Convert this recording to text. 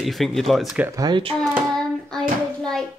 You think you'd like to get, Paige? I would like